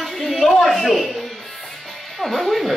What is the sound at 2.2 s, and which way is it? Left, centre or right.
Speech, centre.